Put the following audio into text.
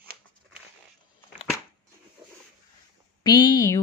PURSE.